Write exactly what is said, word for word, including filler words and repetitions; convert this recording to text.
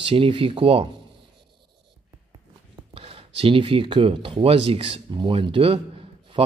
Signifie quoi? Signifie que trois x moins deux.